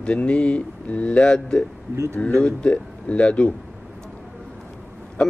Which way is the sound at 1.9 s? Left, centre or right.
Right.